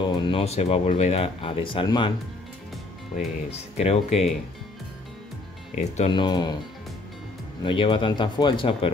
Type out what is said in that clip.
No se va a volver a desarmar. Pues creo que esto no lleva tanta fuerza, pero.